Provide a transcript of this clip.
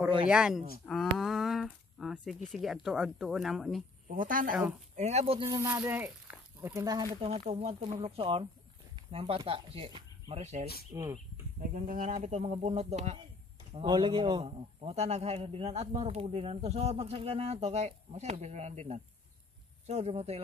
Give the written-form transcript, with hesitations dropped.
Oroyan. Ah, sige sige, adto adto namo ni. Pangutana, Oh. Eh abot nyo na di tindahan dito nga to mo adto magluksoon nang bata si Maricel. May ganggang nga na bitaw mga bunot do nga. Oh, lagi, oh. Pangutana naghay sa dinan at maro pag dinan to so magsagla na to kay mo service na dinan. So mo to.